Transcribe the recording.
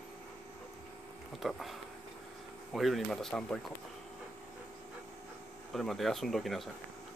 またお昼にまた散歩行こう。それまで休んどきなさい。